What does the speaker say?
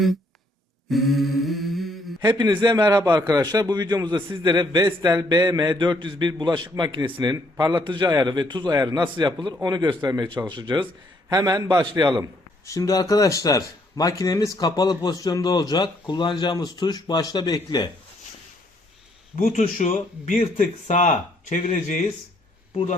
Hepinize merhaba arkadaşlar. Bu videomuzda sizlere Vestel BM401 bulaşık makinesinin parlatıcı ayarı ve tuz ayarı nasıl yapılır onu göstermeye çalışacağız. Hemen başlayalım. Şimdi arkadaşlar, makinemiz kapalı pozisyonda olacak. Kullanacağımız tuş başla bekle. Bu tuşu bir tık sağa çevireceğiz. Buradan